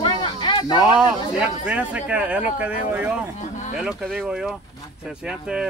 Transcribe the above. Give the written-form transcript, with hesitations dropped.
No, fíjense que es lo que digo yo, es lo que digo yo. Se siente.